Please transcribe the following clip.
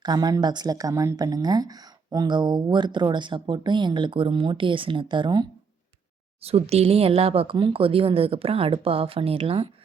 Comment பாக்ஸில் comment பண்ணுங்கள். உங்கள் ஒவ்வொருத்தரோட சப்போர்ட்டும் எங்களுக்கு ஒரு மோட்டிவேஷனை தரும். சுற்றிலையும் எல்லா பக்கமும் கொதி வந்ததுக்கப்புறம் அடுப்பை ஆஃப் பண்ணிடலாம்.